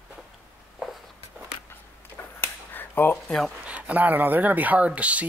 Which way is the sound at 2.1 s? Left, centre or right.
Left.